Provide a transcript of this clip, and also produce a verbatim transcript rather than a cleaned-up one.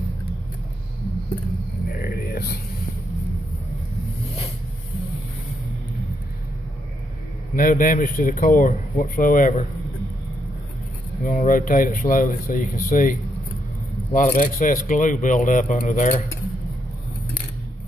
And there it is. No damage to the core whatsoever. I'm gonna rotate it slowly so you can see a lot of excess glue build up under there.